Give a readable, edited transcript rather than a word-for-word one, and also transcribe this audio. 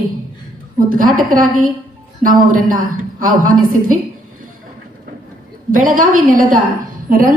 ಉದ್ಘಾಟಕರಾಗಿ ನಾವು ಅವರನ್ನ ಆಹ್ವಾನಿಸಿದ್ವಿ. ಬೆಳಗಾವಿ ನೆಲದ.